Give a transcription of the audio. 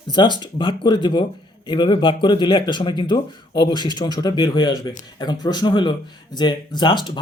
Just ভাগ করে দেব। এভাবে ভাগ করে দিলে একটা সময় কিন্তু অবশিষ্ট অংশটা বের হয়ে আসবে। এখন প্রশ্ন হলো যে জাস্ট।